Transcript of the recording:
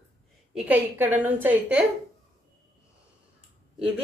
ఇక ఇక్కడ నుంచి అయితే ఇది.